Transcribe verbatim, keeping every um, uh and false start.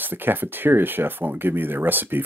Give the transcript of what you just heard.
The cafeteria chef won't give me their recipe.